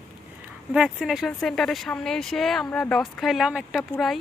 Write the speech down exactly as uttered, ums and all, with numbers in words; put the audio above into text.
Vaccination সেন্টারের সামনে এসে আমরা ডস খাইলাম একটা পুরাই।